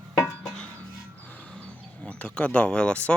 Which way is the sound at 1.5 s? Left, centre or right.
Centre.